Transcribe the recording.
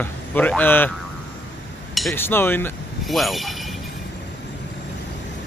But it's snowing well.